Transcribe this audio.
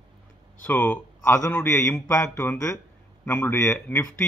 So அதனுடைய impact வந்து நம்மளுடைய நிஃப்டி.